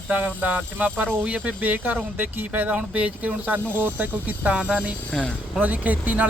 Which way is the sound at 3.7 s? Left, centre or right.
Right.